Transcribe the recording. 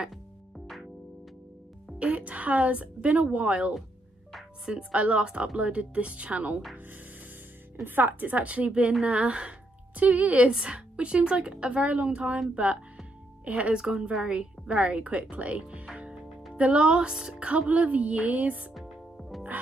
It has been a while since I last uploaded this channel. In fact, it's actually been 2 years, which seems like a very long time, but it has gone very, very quickly. The last couple of years